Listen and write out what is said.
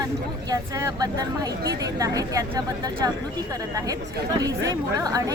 बंधू याच्याबद्दल माहिती देत आहेत, याच्याबद्दल जागृती करत आहेत. विजेमुळं अनेक.